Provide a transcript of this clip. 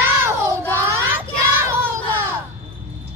होगा क्या होगा?